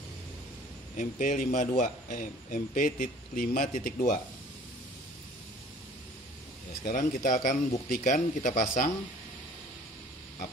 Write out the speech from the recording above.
MP52, MP 5.2. Ya, sekarang kita akan buktikan, kita pasang.